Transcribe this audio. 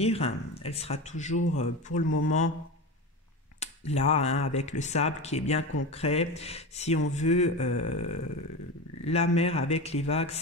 Elle sera toujours pour le moment là, hein, avec le sable qui est bien concret. Si on veut la mer avec les vagues.